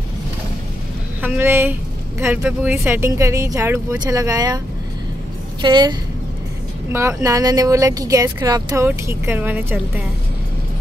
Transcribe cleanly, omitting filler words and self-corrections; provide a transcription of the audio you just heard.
हमने घर पे पूरी सेटिंग करी, झाड़ू पोछा लगाया, फिर नाना ने बोला कि गैस ख़राब था वो ठीक करवाने चलते हैं।